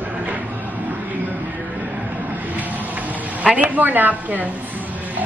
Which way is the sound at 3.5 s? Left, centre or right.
Right.